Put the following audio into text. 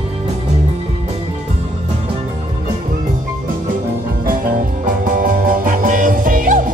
(no speech)